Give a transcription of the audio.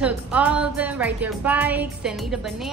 Took all of them, ride their bikes and eat a banana.